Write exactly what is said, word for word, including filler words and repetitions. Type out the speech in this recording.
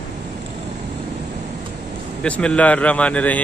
बिस्मिल्लाहिर्रहमानिर्रहीम।